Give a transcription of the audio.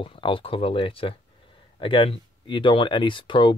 I'll cover later. Again, you don't want any probe.